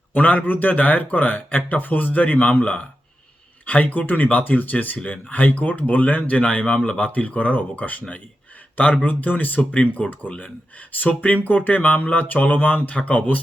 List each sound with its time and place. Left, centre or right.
0.1 s speech: left
4.0 s speech: left
11.4 s speech: left